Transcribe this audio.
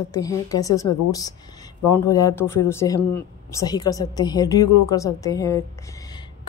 सकते हैं, कैसे उसमें रूट्स बाउंड हो जाए तो फिर उसे हम सही कर सकते हैं, रीग्रो कर सकते हैं।